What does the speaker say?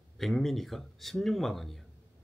100mm가 16만 원이야.